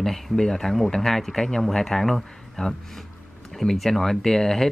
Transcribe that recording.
Này, bây giờ tháng 1 tháng 2 chỉ cách nhau 1-2 tháng thôi. Đó. Thì mình sẽ nói hết.